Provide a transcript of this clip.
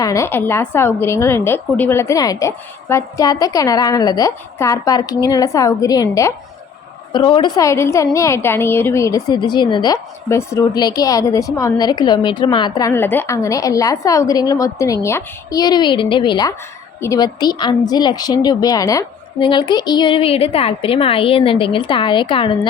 ആണ്. എല്ലാ സൗകര്യങ്ങളുണ്ട്. കുടിവെള്ളത്തിനായിട്ട് വറ്റാത്ത കിണറാണുള്ളത്. കാർ പാർക്കിങ്ങിനുള്ള സൗകര്യമുണ്ട്. റോഡ് സൈഡിൽ തന്നെയായിട്ടാണ് ഈ ഒരു വീട് സ്ഥിതി ചെയ്യുന്നത്. ബസ് റൂട്ടിലേക്ക് ഏകദേശം 1.5 കിലോമീറ്റർ മാത്രമാണുള്ളത്. അങ്ങനെ എല്ലാ സൗകര്യങ്ങളും ഒത്തിണങ്ങിയ ഈ ഒരു വീടിന്റെ വില 25 ലക്ഷം രൂപയാണ്. നിങ്ങൾക്ക് ഈ ഒരു വീട് താല്പര്യമായി എന്നുണ്ടെങ്കിൽ താഴെ കാണുന്ന